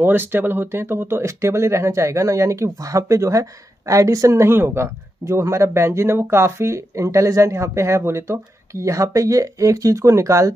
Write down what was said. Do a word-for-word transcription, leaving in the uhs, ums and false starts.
More stable होते हैं, तो वो तो स्टेबल ही रहना चाहेगा ना, यानी कि वहाँ पे जो है एडिशन नहीं होगा। जो हमारा बेंजीन है वो काफ़ी इंटेलिजेंट यहाँ पे है, बोले तो कि यहाँ पे ये एक चीज़ को निकाल।